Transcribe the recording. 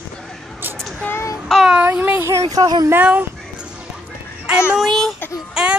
You may hear me call her Mel. Emily. M.